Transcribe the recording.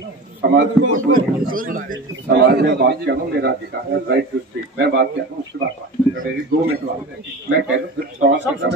समाज से ऊपर कोई नहीं होता। समाज में बात कहना मेरा अधिकार है, right to speak. मैं बात कहता हूँ, उसके बाद बात करें। मेरी 2 मिनट बात है, मैं कह दूँ, फिर सवाल करना।